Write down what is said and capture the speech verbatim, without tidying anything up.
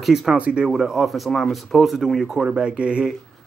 Maurkice Pouncey did what an offensive lineman is supposed to do when your quarterback get hit.